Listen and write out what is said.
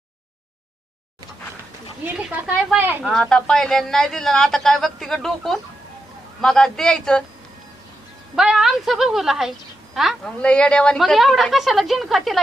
गेली का काय बाया ही? आता पहिल्यांदा नाही दिलं ना, आता काय बघती का डोकून? मग आज द्यायचं. बाया, आमचं बघूला आहे हा. मग लय येड्यावानी करते मग एवढं काय? कशाला जिंका तिला?